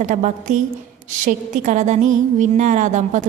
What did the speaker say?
భక్తి శక్తి కలదని విన్నారా దంపతులు.